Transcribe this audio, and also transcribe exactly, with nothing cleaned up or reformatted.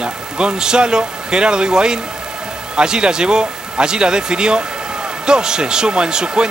Gonzalo Gerardo Higuaín, allí la llevó, allí la definió. doce suma en su cuenta.